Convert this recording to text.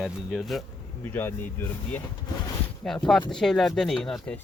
Mücadele ediyorum diye. Yani farklı şeyler deneyin arkadaşlar.